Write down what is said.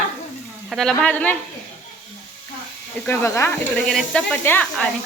हाताला भाज नाही. इकडे बघा, इकडे गेले चपात्या आणि.